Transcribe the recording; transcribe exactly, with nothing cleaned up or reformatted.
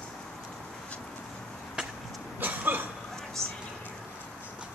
But I'm standing here.